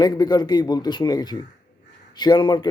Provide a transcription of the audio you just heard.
অনেক বেকারকেই বলতে শুনে গেছি, শেয়ার মার্কেট।